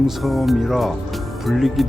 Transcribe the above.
섬이라 불리기도.